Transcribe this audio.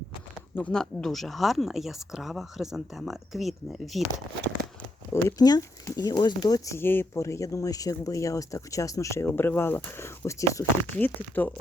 Ну, вона дуже гарна, яскрава хризантема. Квітне від липня і ось до цієї пори. Я думаю, що якби я ось так вчасно ще й обривала ось ці сухі квіти, то